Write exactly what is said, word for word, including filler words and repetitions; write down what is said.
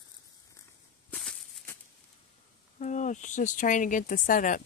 Well, it's just trying to get the setup.